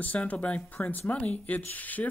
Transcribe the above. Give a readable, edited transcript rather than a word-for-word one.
The central bank prints money, it shifts.